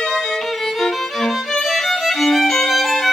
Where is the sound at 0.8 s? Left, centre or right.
Centre.